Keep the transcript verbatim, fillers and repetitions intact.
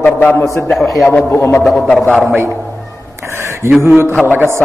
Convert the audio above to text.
Dardaarmo saddex waxyaabood buu ummadda u dardaarmay. Yuhuud ha laga.